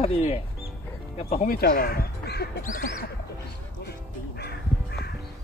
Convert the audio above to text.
ディ。やっぱ褒めちゃうわ俺。ゴルフっていいな。